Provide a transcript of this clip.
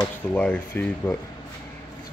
Watch the live feed, but it's